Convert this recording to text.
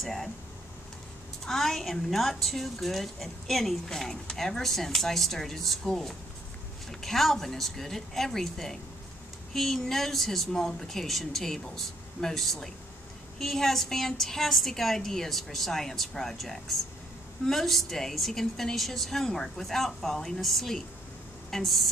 Said, I am not too good at anything ever since I started school. But Calvin is good at everything. He knows his multiplication tables, mostly. He has fantastic ideas for science projects. Most days he can finish his homework without falling asleep. And